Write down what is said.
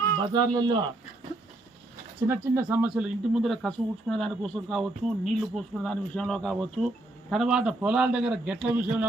బజార్లలో చిన్న చిన్న సమస్యలు, ఇంటి ముందర కసువు ఊడ్చుకునే దానికోసం కావచ్చు, నీళ్లు పోసుకునే దాని విషయంలో కావచ్చు, తర్వాత పొలాల దగ్గర గెట్ల విషయంలో.